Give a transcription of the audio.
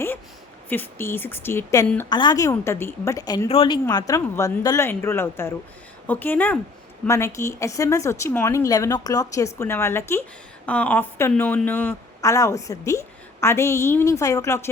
50, 60, 10 అలాగే ఉంటుంది. But enrolling మాత్రం వందల్లో ఎన్రోల్ అవుతారు. ఓకేనా? మనకి SMS వచ్చి మార్నింగ్ 11 ఓ క్లాక్ చేసుకున్న వాళ్ళకి ఆఫ్టర్నూన్ అలా వస్తుంది. అదే ఈవినింగ్ 5 ఓ క్లాక్.